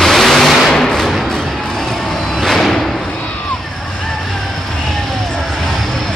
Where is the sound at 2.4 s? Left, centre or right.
Centre.